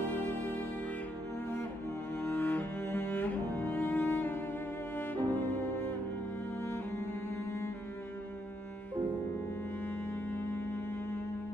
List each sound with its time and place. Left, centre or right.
0.1 s music: left
2.1 s cello: left
4.9 s music: left
6.6 s cello: left
9.8 s music: left